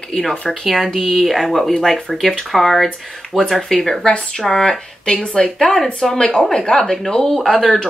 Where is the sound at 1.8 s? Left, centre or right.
Centre.